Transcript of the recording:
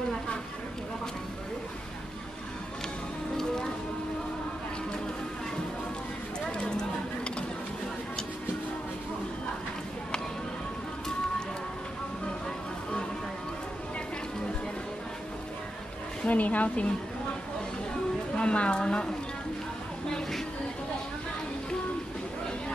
ມື້ນີ້ເຮົາຊິມາເໝົາເນາະ.